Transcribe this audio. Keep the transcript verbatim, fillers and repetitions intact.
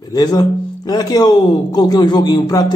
Beleza? Aqui eu coloquei um joguinho pra